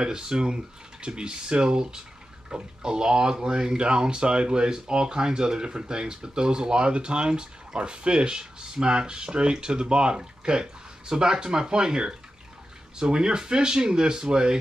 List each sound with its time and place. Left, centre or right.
0.0 s speech: right